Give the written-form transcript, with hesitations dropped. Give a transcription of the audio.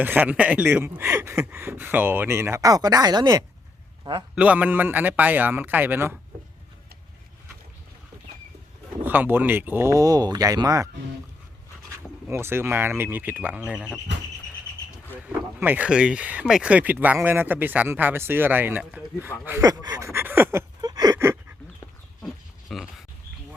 ขันให้ลืม โอ้นี่นะครับอ้าวก็ได้แล้วนี่ ฮะ หรือว่ามันอันนี้ไปเหรอมันใกล้ไปเนาะข้างบนอีก โอ้ใหญ่มาก โอ้ซื้อมานะไม่มีผิดหวังเลยนะครับ ไม่เคยผิดหวังเลยนะแต่บิสันพาไปซื้ออะไรเนี่ย ไม่เคยผิดหวังอะไรมาก่อน อืม